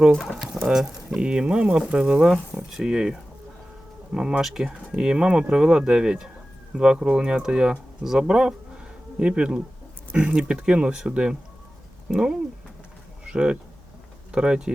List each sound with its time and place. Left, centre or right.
0.2 s speech: centre
1.2 s speech: centre